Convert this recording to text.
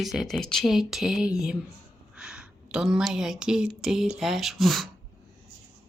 Size de çekeyim. Donmaya gittiler.